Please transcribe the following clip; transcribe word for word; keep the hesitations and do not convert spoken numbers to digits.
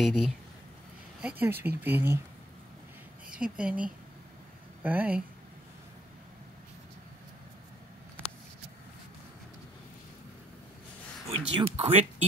Lady. Hi there, sweet bunny. Hi, sweet bunny. Bye. Would you quit?